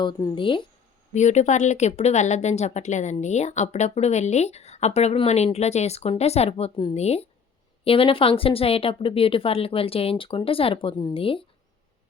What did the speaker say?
అవుతుంది. బ్యూటీ పార్లర్కి ఎప్పుడు వెళ్ళొద్దని చెప్పట్లేదండి. అప్పుడప్పుడు వెళ్ళి అప్పుడప్పుడు మన ఇంట్లో చేసుకుంటే సరిపోతుంది. ఏమైనా ఫంక్షన్స్ అయ్యేటప్పుడు బ్యూటీ పార్లర్కి వెళ్ళి చేయించుకుంటే సరిపోతుంది.